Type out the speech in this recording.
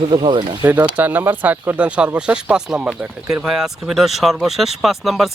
সুযোগ হবে না। ভিডিও 4 নাম্বার side করে দেন, সর্বশেষ 5 নাম্বার দেখাই। ভাই আজকে ভিডিওর সর্বশেষ 5 নাম্বার।